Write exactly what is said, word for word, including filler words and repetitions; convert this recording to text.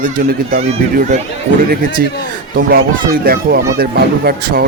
জন্য কিন্তু আমি ভিডিওটা করে রেখেছি, তোমরা অবশ্যই দেখো। আমাদের বালুরঘাট শহর।